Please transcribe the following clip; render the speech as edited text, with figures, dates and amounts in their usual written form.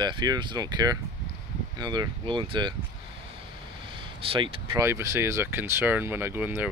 Deaf ears, they don't care. You know, they're willing to cite privacy as a concern when I go in there.